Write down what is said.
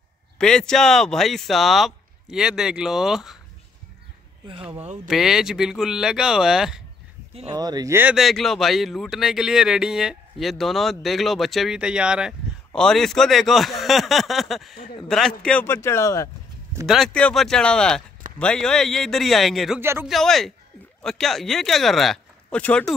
पेचा भाई साहब, ये देख लो, पेच बिल्कुल लगा हुआ है। और ये देख लो भाई, लूटने के लिए रेडी हैं ये दोनों, देख लो बच्चे भी तैयार हैं। और इसको देखो, दरख्त के ऊपर चढ़ा हुआ है, दरख्त के ऊपर चढ़ा हुआ है भाई। ओए ये इधर ही आएंगे, रुक जा रुक जा ओए। और क्या ये क्या कर रहा है? और छोटू।